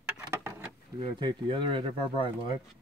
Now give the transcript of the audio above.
We're going to take the other end of our brine line.